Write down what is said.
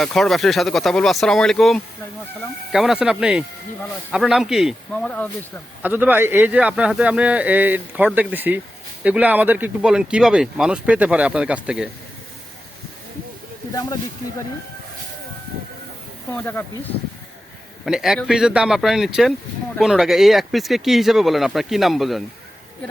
খড় ব্যবসায়ীর সাথে কথা বলবো। আসসালামু আলাইকুম। ওয়ালাইকুম আসসালাম। কেমন আছেন আপনি? জি, ভালো আছি। আপনার নাম কি? মোহাম্মদ আজাদুল ইসলাম। আজাদ ভাই, এই যে আপনার হাতে আপনি এই খড় দেখতেছি, এগুলো আমাদেরকে একটু বলেন কিভাবে মানুষ পেতে পারে আপনাদের কাছ থেকে? এটা আমরা বিক্রি করি 15 টাকা পিস। মানে এক পিসের দাম আপনারা নিচ্ছেন 15 টাকা। এই এক পিসকে কি হিসেবে বলেন, আপনার কি নাম বলেন?